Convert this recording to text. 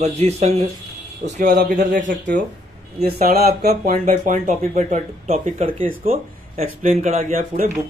वज्जी संघ। उसके बाद आप इधर देख सकते हो, ये सारा आपका point by point, topic by topic करके इसको एक्सप्लेन करा गया है पूरे बुक।